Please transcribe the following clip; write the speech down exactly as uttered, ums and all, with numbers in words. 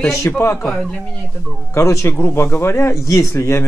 Я не щепака. покупаю, для меня это дорого. Короче, грубо говоря, если я